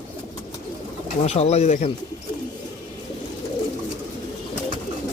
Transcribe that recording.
মাশাআল্লাহ, এই দেখেন।